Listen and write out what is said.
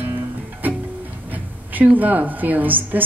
True love feels this